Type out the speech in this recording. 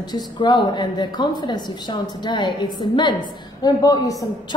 Just grown, and the confidence you've shown today, it's immense. I bought you some.